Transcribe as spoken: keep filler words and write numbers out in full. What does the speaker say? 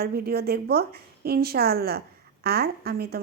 Video দেখব ইনশাআল্লাহ। আর আমি তোমার।